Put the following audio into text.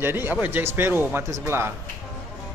Jadi apa, Jack Sparrow mata sebelah.